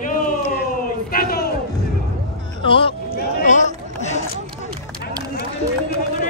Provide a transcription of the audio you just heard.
おお。